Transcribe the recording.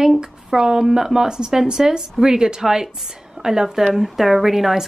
From Marks and Spencer's. Really good tights. I love them. They're a really nice